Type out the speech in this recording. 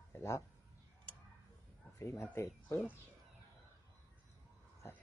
เสร็จแล้ว สีมันติดปุ๊บใส่